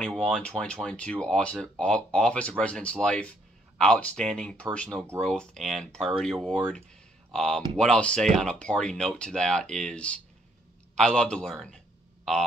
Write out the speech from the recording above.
2022 Office of Residence Life Outstanding Personal Growth and Priority Award. What I'll say on a party note to that is I love to learn.